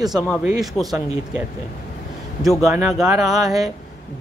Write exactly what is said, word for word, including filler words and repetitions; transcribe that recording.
समावेश को संगीत कहते हैं। जो गाना गा रहा है।